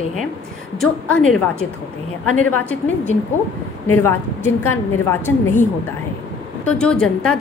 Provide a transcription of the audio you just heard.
हैं जो अनिर्वाचित होते हैं। अनिर्वाचित में जिनका निर्वाचन नहीं होता है। तो जो जनता